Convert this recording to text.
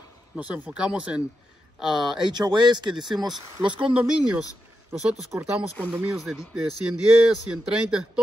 Nos enfocamos en HOAs, que decimos los condominios. Nosotros cortamos condominios de 110, 130.